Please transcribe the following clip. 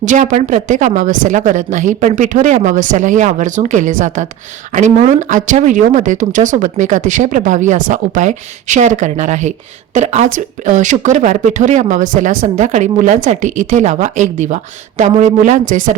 जे आपण प्रत्येक अमावस्येला करत नाही, पण पिठोरी अमावस्येला हे आवर्जून केले जातात. आणि म्हणून आजच्या व्हिडिओमध्ये तुमच्यासोबत मी एक अतिशय प्रभावी असा उपाय शेअर करणार आहे. तर आज शुक्रवार पिठोरी अमावस्येला संध्याकाळी मुलांसाठी इथे लावा एक दिवा. त्यामुळे मुलांचे सर्व